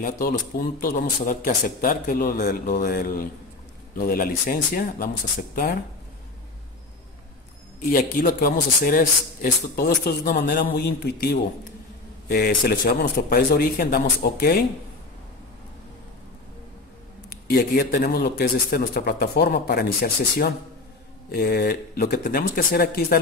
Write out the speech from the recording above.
Todos los puntos, vamos a dar que aceptar, que es lo de la licencia. Vamos a aceptar. Y aquí lo que vamos a hacer es esto, todo esto es de una manera muy intuitivo. Seleccionamos nuestro país de origen, damos OK. Y aquí ya tenemos lo que es nuestra plataforma para iniciar sesión. Lo que tenemos que hacer aquí es darle